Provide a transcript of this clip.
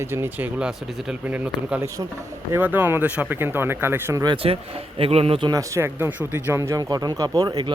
এই যে নিচে এগুলো আছে ডিজিটাল প্রিন্টের নতুন কালেকশন। এবারেও আমাদের শপে কিন্তু অনেক কালেকশন রয়েছে, এগুলো নতুন আসছে, একদম সুতি জমজম কটন কাপড় এগুলো।